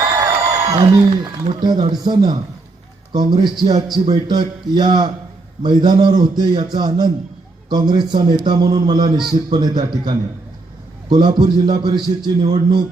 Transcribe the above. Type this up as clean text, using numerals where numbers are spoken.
आणि मोठ्या धाडसानं काँग्रेसची आजची बैठक या मैदानावर होते, याचा आनंद काँग्रेसचा नेता म्हणून मला निश्चितपणे त्या ठिकाणी. कोल्हापूर जिल्हा परिषदची निवडणूक.